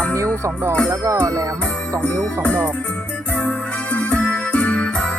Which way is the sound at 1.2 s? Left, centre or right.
Right.